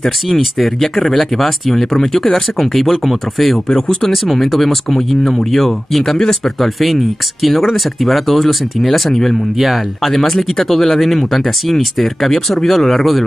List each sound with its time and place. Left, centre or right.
0.0 s speech: centre
3.6 s speech: centre
4.1 s speech: centre